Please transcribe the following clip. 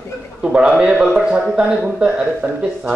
तू बड़ा मेरे बल पर छाती ताने घूमता है। अरे तन के।